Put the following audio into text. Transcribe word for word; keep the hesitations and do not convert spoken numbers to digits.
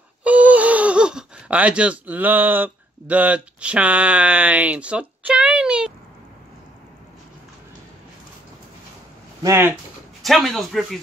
Oh, I just love the shine. So shiny. Man, tell me those Griffeys.